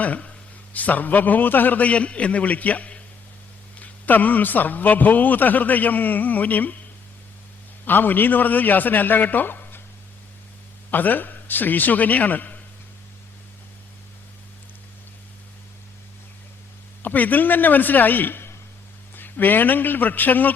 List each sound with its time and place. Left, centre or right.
0.0 s a man's voice: left
7.9 s a man's voice: left
10.9 s a man's voice: left
17.0 s a man's voice: left